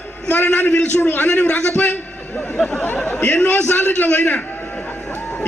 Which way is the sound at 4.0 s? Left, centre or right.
Left.